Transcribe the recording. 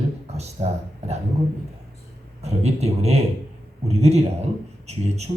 것이다 라는 겁니다. 그렇기 때문에 우리들이란 주의